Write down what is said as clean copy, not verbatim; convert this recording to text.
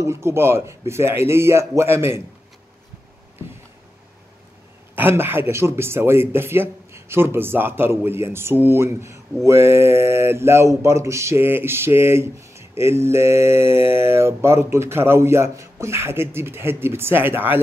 والكبار بفاعلية وأمان. أهم حاجة شرب السوائل الدافية، شرب الزعتر واليانسون، ولو برضو الشاي، برضو الكراوية، كل الحاجات دي بتهدي، بتساعد على.